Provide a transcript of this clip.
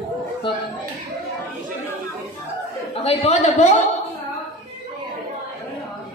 Okay po, the vote.